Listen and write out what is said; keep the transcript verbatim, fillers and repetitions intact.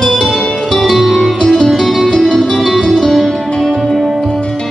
(no speech)